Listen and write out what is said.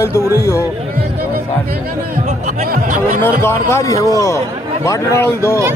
तो रही हो। मेरे जानकारी है वो बाट डाल दो।